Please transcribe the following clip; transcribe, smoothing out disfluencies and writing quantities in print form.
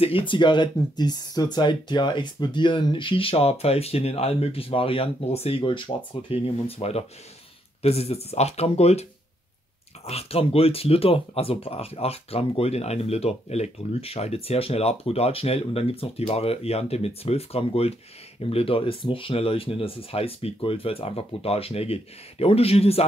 E-Zigaretten, die zurzeit ja explodieren, Shisha-Pfeifchen in allen möglichen Varianten, Roségold, Schwarz-Ruthenium und so weiter. Das ist jetzt das 8 Gramm Gold. 8 Gramm Gold Liter, also 8 Gramm Gold in einem Liter Elektrolyt, scheidet sehr schnell ab, brutal schnell. Und dann gibt es noch die Variante mit 12 Gramm Gold im Liter, ist noch schneller. Ich nenne das High-Speed Gold, weil es einfach brutal schnell geht. Der Unterschied ist